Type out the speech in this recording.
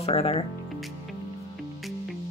Further.